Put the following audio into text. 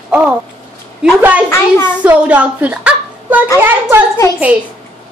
Oh, you guys, it is so dog food. Ah, look, I love toothpaste.